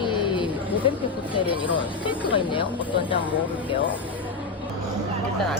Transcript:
이 모벤픽 호텔은 이런 스테이크가 있네요. 어떤지 한번 먹어볼게요. 일단.